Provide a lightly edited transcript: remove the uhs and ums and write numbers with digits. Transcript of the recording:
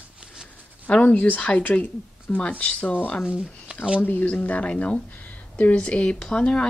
I don't use Hydrate much, so I won't be using that, I know. There is a planner.